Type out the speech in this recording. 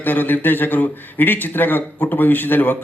ನಿರ್ದೇಶಕರು, ಇಡೀ ಚಿತ್ರ ಕುಟುಂಬ ವಿಷಯದಲ್ಲಿ.